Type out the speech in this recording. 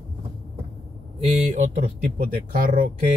Y otros tipos de carro que